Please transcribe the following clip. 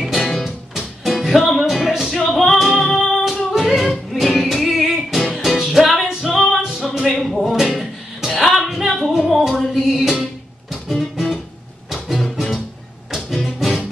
Come and rest your bones with me. Driving slow on Sunday morning, I never wanna leave.